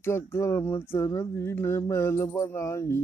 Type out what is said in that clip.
चक्कर में तैने दीने महल बनाई।